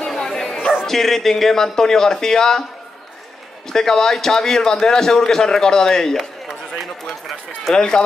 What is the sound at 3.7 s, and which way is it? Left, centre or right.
A man's voice, centre.